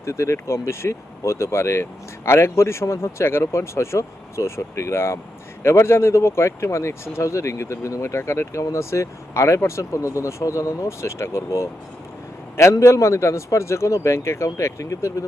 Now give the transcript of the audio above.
ভিত্তিতে রেট কম বেশি হতে পারে। আর এক ভরি সমান হচ্ছে 11.664 গ্রাম। এবার জানিয়ে দেবো কয়েকটি মানি এক্সচেঞ্জ হাউসের রিঙ্গিতের বিনিময়ে টাকা রেট কেমন আছে, 2.5% প্রণোদনা সহ জানানোর চেষ্টা করব। NBL money transfer, যে কোনো ব্যাংক অ্যাকাউন্টে এক রিঙ্গিতের বিনিময়ে।